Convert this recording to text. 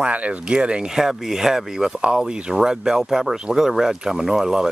Plant is getting heavy, heavy with all these red bell peppers. Look at the red coming. Oh, I love it.